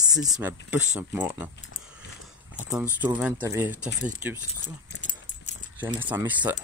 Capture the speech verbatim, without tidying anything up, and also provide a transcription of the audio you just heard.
Precis med bussen på morgonen. Att de stod och väntade vid trafikljuset så. Så jag nästan missade.